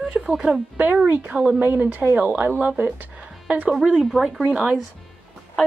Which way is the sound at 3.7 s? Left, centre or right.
Centre.